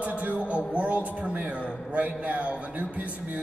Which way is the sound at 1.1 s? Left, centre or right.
Right.